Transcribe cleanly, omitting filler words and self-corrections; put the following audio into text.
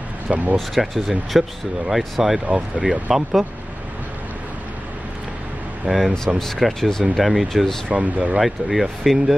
Some more scratches and chips to the right side of the rear bumper, and some scratches and damages from the right rear fender.